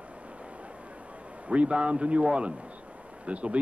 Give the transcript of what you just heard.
Rebound to New Orleans. This will be